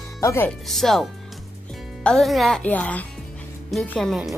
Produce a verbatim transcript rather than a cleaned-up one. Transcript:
Okay, so, other than that, yeah, new camera, new.